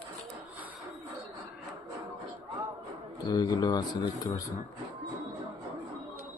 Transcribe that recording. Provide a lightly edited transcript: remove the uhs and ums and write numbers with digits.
তো এইগুলো আছে দেখতে পাচ্ছ।